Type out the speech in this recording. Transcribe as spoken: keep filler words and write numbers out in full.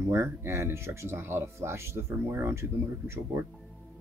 And instructions on how to flash the firmware onto the motor control board.